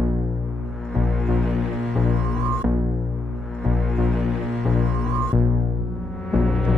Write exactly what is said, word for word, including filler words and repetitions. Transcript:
(no speech)